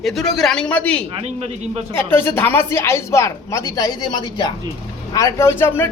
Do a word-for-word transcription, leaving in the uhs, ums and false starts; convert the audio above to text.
এ দুটো কি রানিং মাদি? রানিং মাদি, ডিম বাচ্চা। একটা হচ্ছে ধামাসি আইসবার মাদিটা, এই যে মাদিটা। জি। আর একটা হচ্ছে আপনার।